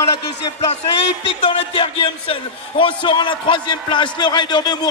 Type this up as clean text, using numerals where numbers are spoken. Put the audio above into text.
La deuxième place et il pique dans la terre. Guillaume Sel ressort à la troisième place, le rider de Mour.